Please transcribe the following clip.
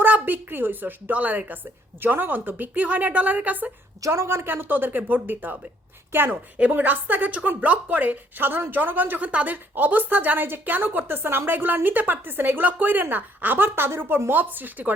তোরা বিক্রি হইছস ডলারের কাছে, জনগণ তো বিক্রি হয় না ডলারের কাছে। জনগণ কেন তোদেরকে ভোট দিতে হবে কেন? এবং রাস্তাঘাট যখন ব্লক করে, সাধারণ জনগণ যখন তাদের অবস্থা জানায় যে কেন করতেছেন, আমরা এগুলো আর নিতে পারতেছি না, এগুলো কইরেন না, আবার তাদের উপর মব সৃষ্টি করে।